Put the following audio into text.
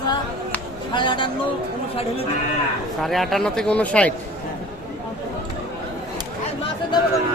58.5, 59 হলে। 58.5 থেকে 59।